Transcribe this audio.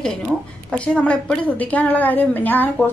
കഴിഞ്ഞു. പക്ഷേ നമ്മളെപ്പോഴും ശ്രദ്ധിക്കാനുള്ള കാര്യം, ഞാൻ